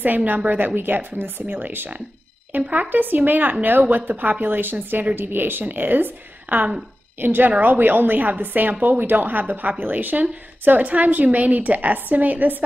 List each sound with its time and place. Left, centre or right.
0.0 s speech: right